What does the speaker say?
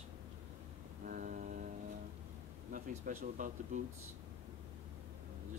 Nothing special about the boots.